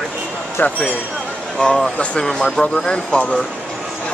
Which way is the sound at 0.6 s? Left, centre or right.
Left.